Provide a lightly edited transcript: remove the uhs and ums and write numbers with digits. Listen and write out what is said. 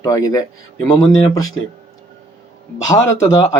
ಆಗಿದೆ. ನಿಮ್ಮ ಮುಂದಿನ ಪ್ರಶ್ನೆ, ಭಾರತದ.